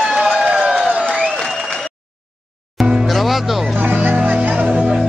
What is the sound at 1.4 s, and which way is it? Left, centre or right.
Applause, centre.